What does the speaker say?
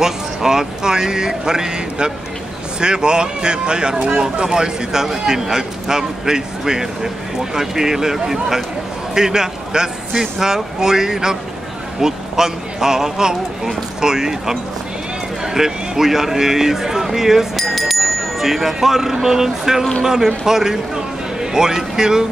Koskaan aika riitä. Se vaatteita ja ruoka vaisi tälläkin näyttää, mut reissujen reppua kai vielä jokin täytyy. Ei nähdä sitä voida, mut antaa laulun soida. Reppu ja reissumies, siinä varmaan on sellainen pari. Moni.